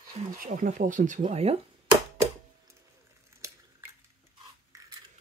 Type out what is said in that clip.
So, was ich auch noch brauche, sind 2 Eier.